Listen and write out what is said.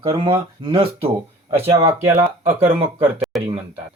कर्म नसतो, अशा वाक्याला अकर्मक कर्तरी म्हणतात.